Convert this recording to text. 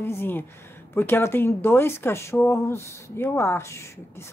Vizinha. Porque ela tem dois cachorros, eu acho que são.